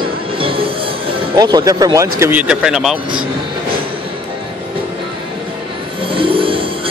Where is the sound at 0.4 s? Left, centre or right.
Right.